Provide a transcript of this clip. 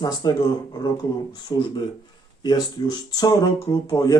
Roku służby jest już co roku po